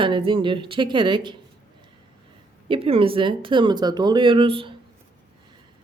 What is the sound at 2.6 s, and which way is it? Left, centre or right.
Speech, right.